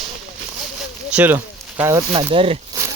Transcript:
चलो, काय होत नाही दर.